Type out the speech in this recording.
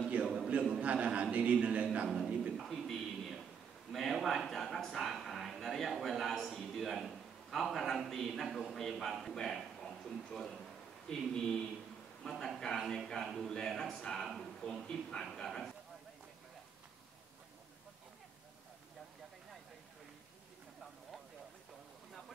เกี่ยวกับเรื่องของธาตุอาหารในดินอะไรต่างๆเหล่านี้เป็น ที่ดีเนี่ยแม้ว่าจะรักษาหายในระยะเวลา 4 เดือนเขาการันตีนักโรงพยาบาลแบบของชุมชนที่มีมาตรการในการดูแลรักษาบุคคลที่ผ่านการรักษา